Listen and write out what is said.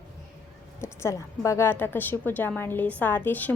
तर चला बघा आता कशी पूजा मांडली. साधी.